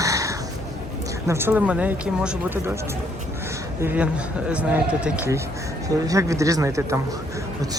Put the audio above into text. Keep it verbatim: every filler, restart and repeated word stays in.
Навчили мене, який може бути дощ. І він, знаєте, такий. Як відрізнити там.